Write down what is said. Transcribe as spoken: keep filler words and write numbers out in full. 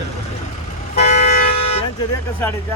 त्यांचे एक साडेचार.